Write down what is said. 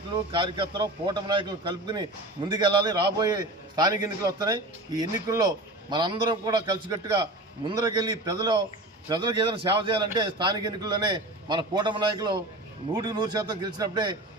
కార్యకర్తలు, కూటమి నాయకులు కలుపుకుని ముందుకెళ్ళాలి. రాబోయే స్థానిక ఎన్నికలు వస్తున్నాయి. ఈ ఎన్నికల్లో మనందరం కూడా కలిసికట్టుగా ముందరకెళ్ళి ప్రజలకు ఏదైనా సేవ చేయాలంటే స్థానిక ఎన్నికల్లోనే మన కూటమి నాయకులు 100కి 100% గెలిచినప్పుడే.